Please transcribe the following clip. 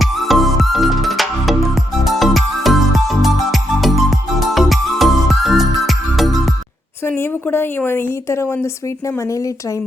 So ನೀವು ಕೂಡ ಈ ಥರ ಒಂದು ಸ್ವೀಟ್ನ ಮನೆಯಲ್ಲಿ ಟ್ರೈ.